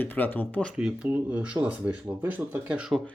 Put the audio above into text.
Відправлятиму поштою. Що у нас вийшло? Вийшло таке, що.